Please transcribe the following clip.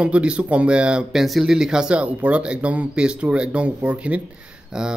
দিছোঁ, কম পেঞ্চিল দি লিখা আছে ওপৰত, একদম পেজটোৰ একদম ওপৰখিনিত।